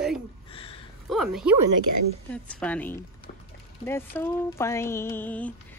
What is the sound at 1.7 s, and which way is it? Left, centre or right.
Speech, right.